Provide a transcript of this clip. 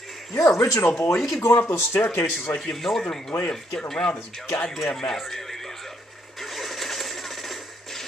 You're original, boy. You keep going up those staircases like you have no other way of getting around this goddamn map.